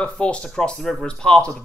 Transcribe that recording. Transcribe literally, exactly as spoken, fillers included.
Forced to cross the river as part of the